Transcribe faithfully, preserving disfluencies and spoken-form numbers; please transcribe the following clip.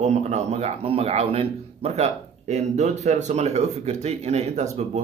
Oo maqnaa oo magac ma magacaawneyn. Marka dowladda federaalk Somalia waxay u fikirtay inay intaasba.